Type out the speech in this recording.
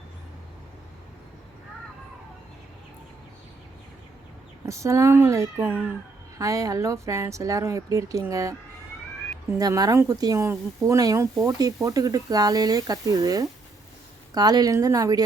அஸ்ஸலாமு அலைக்கும். Hi hello friends, எல்லோரும் எப்படி இருக்கீங்க? இந்த மரம் குத்தியும் பூனையும் போட்டி போட்டுக்கிட்டு காலையிலே கத்துது. காலையிலேருந்து நான் வீடியோ.